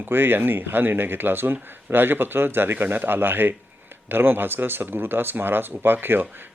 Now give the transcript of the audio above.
कुहे यांनी हा निर्णय घेतला असून राजपत्र जारी करण्यात आलं आहे. धर्मभास्कर सद्गुरुदास महाराज उपाख्य.